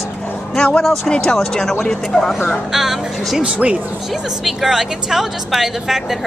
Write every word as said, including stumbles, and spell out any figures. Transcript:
Now, what else can you tell us, Jenna? What do you think about her? Um, She seems sweet. She's a sweet girl. I can tell just by the fact that her